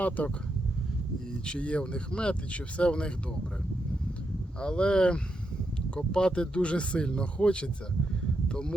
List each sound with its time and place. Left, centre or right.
0.2 s speech: left
1.5 s speech: left
4.6 s speech: centre